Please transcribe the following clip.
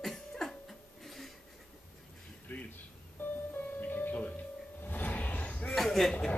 If it bleeds, we can kill it.